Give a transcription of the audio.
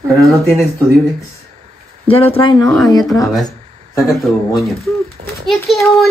Pero no tienes tu Diurex. Ya lo trae, ¿no? Ahí atrás. A ver, saca tu moño. Yo quiero.